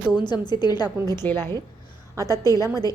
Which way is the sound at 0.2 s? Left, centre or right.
Centre.